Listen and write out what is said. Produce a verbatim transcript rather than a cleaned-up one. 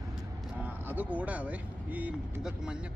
ആ, അതുകൂടാതെ ഈ ഇതൊക്കെ മഞ്ഞ.